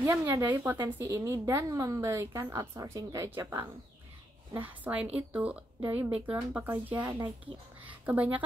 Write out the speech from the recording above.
Dia menyadari potensi ini dan memberikan outsourcing ke Jepang. Nah, selain itu, dari background pekerja Nike, kebanyakan